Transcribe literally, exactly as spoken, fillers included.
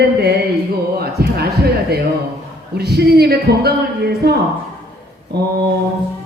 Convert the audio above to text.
근데 이거 잘 아셔야 돼요. 우리 신이님의 건강을 위해서 어.